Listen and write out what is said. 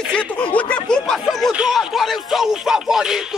O tempo passou, mudou, agora eu sou o favorito.